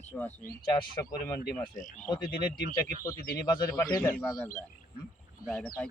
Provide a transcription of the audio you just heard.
আসে। 400 পরিমাণ ডিম আসে। প্রতিদিনের ডিমটা কি প্রতিদিনই বাজারে পাঠিয়ে দেন? বাজার যায়। যায়।